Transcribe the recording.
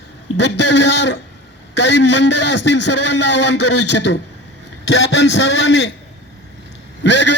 बुद्ध विहार, काही मंडळ असतील, सर्वांना आवाहन करू इच्छितो की आपण सर्वांनी वेगवेगळ्या.